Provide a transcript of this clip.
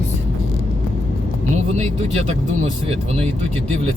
Ну, вони йдуть, я так думаю, Світ, вони йдуть і дивляться.